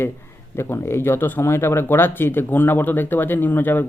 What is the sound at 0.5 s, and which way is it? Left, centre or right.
Speech, left.